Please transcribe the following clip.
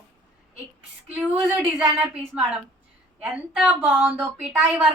Exclusive designer piece madam. ఎంత బాగుందో. పిటాయి work.